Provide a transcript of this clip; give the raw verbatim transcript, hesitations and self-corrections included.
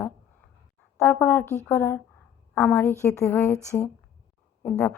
তারপর আর কি করার, আমারই খেতে হয়েছে। কিন্তু।